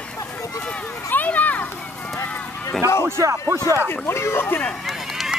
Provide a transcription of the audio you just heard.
Now push out, push out. What are you looking at?